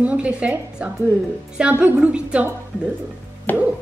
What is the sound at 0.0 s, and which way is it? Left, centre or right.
A woman's voice, centre.